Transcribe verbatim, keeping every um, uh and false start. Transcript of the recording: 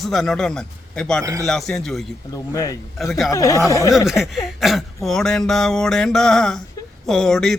തന്നോട്ട് അണ്ണൻ ഈ പാട്ടിന്റെ ലാസ്റ്റ് ഞാൻ ചോദിക്കും. എന്റെ ഉമ്മയായിരിക്കും. അതൊക്കെ ആ- ആ പറഞ്ഞോട്ടെ. ഓടേണ്ട ഓടേണ്ട ഓടി.